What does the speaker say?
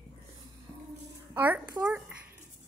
Art Pork.